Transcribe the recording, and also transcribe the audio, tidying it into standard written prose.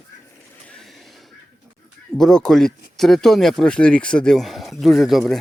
Брокколі Тритон я прошлий рік садив, дуже добре.